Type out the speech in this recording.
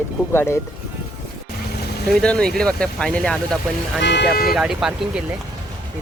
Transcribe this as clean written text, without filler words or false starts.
खूप गाड्या आहेत. तर मित्रांनो, इकडे बघताय, फायनली आलोत आपण आणि इथे आपली गाडी पार्किंग केली आहे.